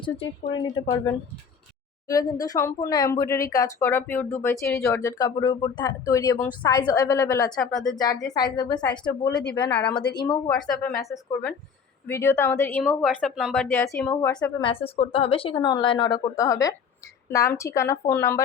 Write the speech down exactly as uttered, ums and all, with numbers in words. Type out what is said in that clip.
কিছু চেক করে নিতে পারবেন। এগুলো কিন্তু সম্পূর্ণ এমব্রয়ডারি কাজ করা pure Dubai cherry georgette কাপড়ের উপর তৈরি এবং সাইজ অ্যাভেলেবেল আছে। আপনাদের যার যে সাইজ লাগবে সাইজটা বলে দিবেন। আর আমাদের ইমো হোয়াটসঅ্যাপে মেসেজ করবেন। ভিডিওতে আমাদের imo WhatsApp number দেওয়া আছে, ইমো হোয়াটসঅ্যাপে মেসেজ করতে হবে, সেখানে অনলাইন অর্ডার করতে হবে। নাম, ঠিকানা, ফোন নাম্বার।